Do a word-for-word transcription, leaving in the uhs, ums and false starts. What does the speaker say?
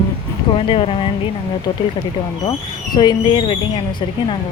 குழந்தை வர வேண்டி நாங்கள் தொட்டில் கட்டிட்டு வந்தோம். ஸோ இந்த இயர் வெட்டிங் ஆனிவர்சரிக்கு நாங்கள்.